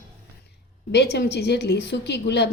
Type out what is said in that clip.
2 ચમચી જેટલી સૂકી ગુલાબ.